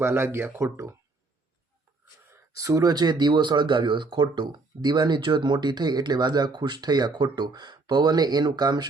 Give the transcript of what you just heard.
લાગ્યા. ખોટું. સૂરજે દીવો સળગાવ્યો. ખોટું. દીવાની જ્યોત મોટી થઈ એટલે વાદળા ખુશ થયા. ખોટું. પવને એનું કામ.